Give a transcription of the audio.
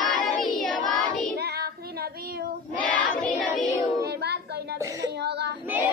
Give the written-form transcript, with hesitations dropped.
मैं आखिरी नबी हूँ। मैं आखिरी नबी हूँ। मेरे बाद कोई नबी नहीं होगा।